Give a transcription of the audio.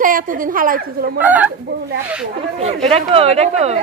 এতদিন হালাইছিল মনে। এটা কো, এটা কো।